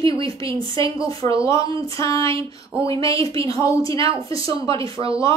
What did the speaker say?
We've been single for a long time, or we may have been holding out for somebody for a long